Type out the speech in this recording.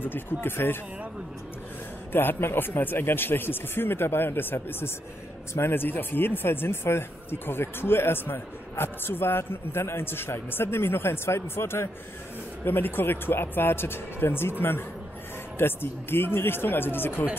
Wirklich gut gefällt. Da hat man oftmals ein ganz schlechtes Gefühl mit dabei und deshalb ist es aus meiner Sicht auf jeden Fall sinnvoll, die Korrektur erstmal abzuwarten und dann einzusteigen. Das hat nämlich noch einen zweiten Vorteil. Wenn man die Korrektur abwartet, dann sieht man, dass die Gegenrichtung, also diese Korrektur